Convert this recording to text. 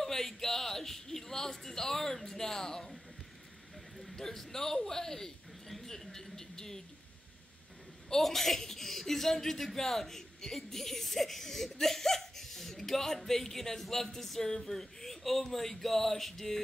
My gosh, he lost his arms now. There's no way. Dude. Oh my, he's under the ground. God Bacon has left the server. Oh my gosh, dude.